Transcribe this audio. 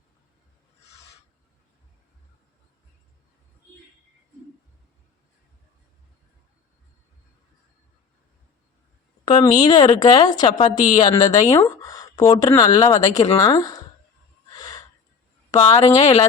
இப்போ மீதம் இருக்க சப்பாத்தி அந்த இதையும் போட்டு நல்லா வதக்கிடலாம். பாருங்கள், எல்லா.